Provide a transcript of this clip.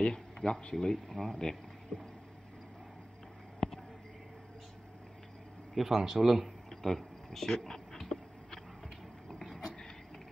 Góc xử lý nó đẹp. Cái phần sau lưng từ xíu.